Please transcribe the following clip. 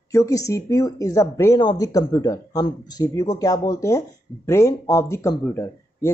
क्योंकि CPU is the brain of the computer. हम CPU को क्या बोलते हैं? Brain of the computer. ये।